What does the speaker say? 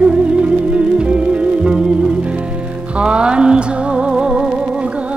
한 조각.